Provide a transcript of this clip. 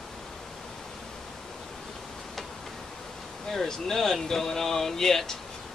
There is none going on yet.